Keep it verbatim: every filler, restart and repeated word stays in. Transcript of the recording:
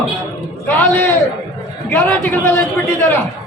ಖಾಲಿ ಗ್ಯಾರಂಟಿಗಳ ಮೇಲೆ ಇಟ್ಬಿಟ್ಟಿದ್ದಾರೆ.